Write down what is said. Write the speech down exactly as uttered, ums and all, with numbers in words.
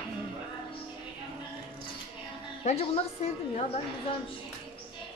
Bence bunları sevdim ya. Ben güzelmiş.